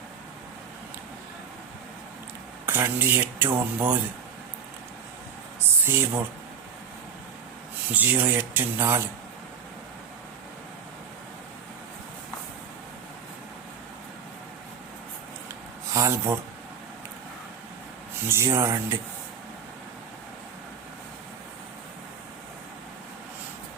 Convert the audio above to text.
289. C board 084. All board 02.